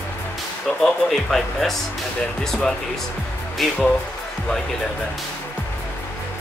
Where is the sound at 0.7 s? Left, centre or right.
Centre.